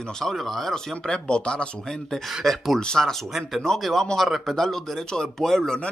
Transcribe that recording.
Dinosaurio, caballero, siempre es votar a su gente, expulsar a su gente. No que vamos a respetar los derechos del pueblo. No,